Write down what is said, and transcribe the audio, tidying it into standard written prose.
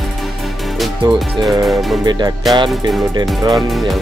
Untuk membedakan philodendron yang